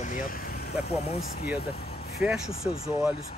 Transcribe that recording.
Momento, vai pôr a mão esquerda, fecha os seus olhos.